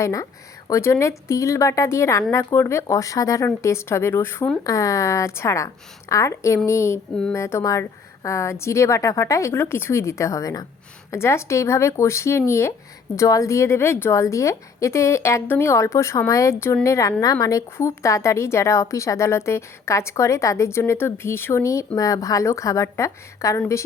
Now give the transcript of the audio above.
না। ওই জন্যে তিল বাটা দিয়ে রান্না করবে, অসাধারণ টেস্ট হবে রসুন ছাড়া। আর এমনি তোমার জিরে বাটা ফাটা এগুলো কিছুই দিতে হবে না। জাস্ট এইভাবে কষিয়ে নিয়ে জল দিয়ে দেবে। জল দিয়ে এতে একদমই অল্প সময়ের জন্যে রান্না, মানে খুব তাড়াতাড়ি, যারা অফিস আদালতে কাজ করে তাদের জন্যে তো ভীষণই ভালো খাবারটা, কারণ বেশি।